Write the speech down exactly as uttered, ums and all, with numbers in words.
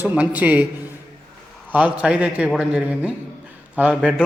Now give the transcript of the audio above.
మంచి hall size అయితే ఇవ్వడం జరిగింది. అలాగే బెడ్రూమ్.